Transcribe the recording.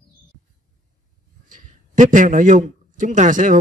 Tiếp theo nội dung, chúng ta sẽ.